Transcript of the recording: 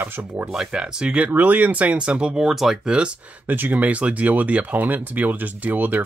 A board like that. So you get really insane simple boards like this that you can basically deal with the opponent to be able to just deal with their